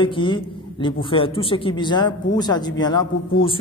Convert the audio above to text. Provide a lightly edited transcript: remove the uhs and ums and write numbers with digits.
Ki li pou fer tou seki bizin pou sa dibien la, pou pourswiv.